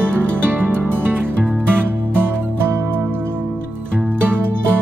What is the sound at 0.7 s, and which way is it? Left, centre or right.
Music, right.